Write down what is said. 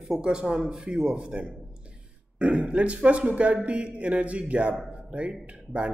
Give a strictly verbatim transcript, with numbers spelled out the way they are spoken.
Focus on few of them. Let's first look at the energy gap, right? Band.